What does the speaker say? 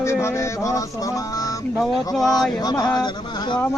భవే భవ స్వమాం భవోద్భవాయ నమః. వామ.